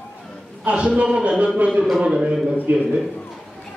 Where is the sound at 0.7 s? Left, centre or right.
Right.